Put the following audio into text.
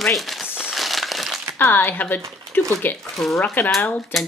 Right. I have a duplicate Crocodile.